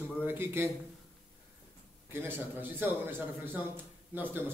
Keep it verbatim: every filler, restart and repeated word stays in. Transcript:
Desenvolver aquí que que nesa transición, nesa reflexión, nós temos.